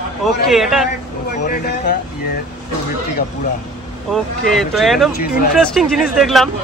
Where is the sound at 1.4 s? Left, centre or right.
Left.